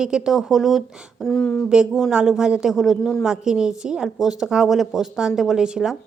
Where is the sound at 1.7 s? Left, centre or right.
Centre.